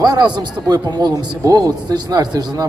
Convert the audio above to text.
Давай разом з тобою помолимося Богу. Ти ж знаєш, ти ж за нами.